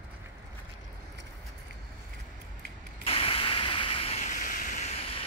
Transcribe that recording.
(no speech)